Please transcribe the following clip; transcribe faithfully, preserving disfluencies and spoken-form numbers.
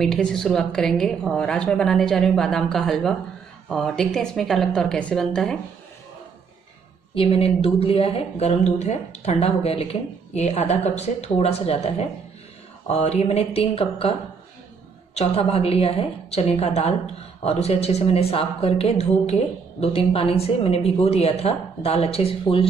मीठे से शुरुआत करेंगे और आज मैं बनाने जा रही हूँ बादाम का हलवा और देखते हैं इसमें क्या लगता है और कैसे बनता है। ये मैंने दूध लिया है, गर्म दूध है, ठंडा हो गया लेकिन ये आधा कप से थोड़ा सा ज़्यादा है। और ये मैंने तीन कप का चौथा भाग लिया है चने का दाल और उसे अच्छे से मैंने साफ़ करके धो के दो तीन पानी से मैंने भिगो दिया था। दाल अच्छे से फूल।